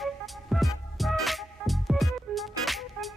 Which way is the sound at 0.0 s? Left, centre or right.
Centre.